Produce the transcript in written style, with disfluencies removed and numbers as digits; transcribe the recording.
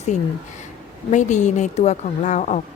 สิ่ง ไม่ดีในตัวของเราออก